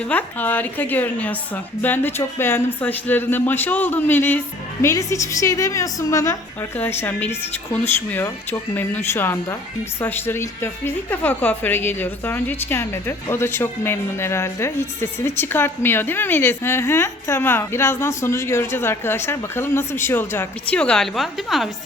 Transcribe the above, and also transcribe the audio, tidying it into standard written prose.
Bak, harika görünüyorsun. Ben de çok beğendim saçlarını. Maşa oldun Melis. Melis, hiçbir şey demiyorsun bana. Arkadaşlar, Melis hiç konuşmuyor. Çok memnun şu anda. Çünkü saçları ilk defa, biz ilk defa kuaföre geliyoruz. Daha önce hiç gelmedi. O da çok memnun herhalde. Hiç sesini çıkartmıyor, değil mi Melis? Hı hı, tamam. Birazdan sonucu göreceğiz arkadaşlar. Bakalım nasıl bir şey olacak. Bitiyor galiba, değil mi abisi?